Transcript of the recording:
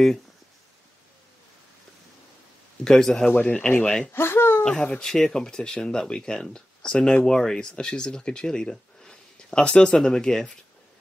Go to her wedding anyway. I have a cheer competition that weekend, so no worries. Oh, she's like a cheerleader. I'll still send them a gift.